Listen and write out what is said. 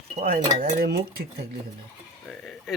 হয় না, আরে মুখ ঠিক থাকলে হলো।